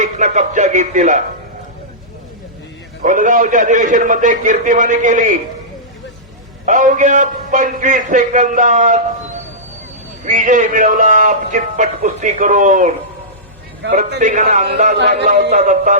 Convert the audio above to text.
एक कब्जा घेतलेला. फुलगावच्या अधिवेशनमध्ये कीर्तिमानी केली. अवघ्या 25 सेकंदात विजय मिळवला चितपट कुस्ती करून. प्रत्येकानं अंदाज बांधला होता दत्ता.